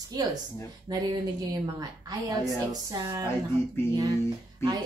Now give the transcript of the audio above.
Skills. Naririnig niyo yung mga IELTS exam, IDP, PTE.